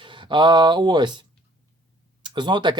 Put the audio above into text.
Ось. Знов таки.